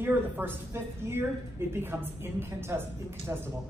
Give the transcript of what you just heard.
Year, the first fifth year, it becomes incontestable.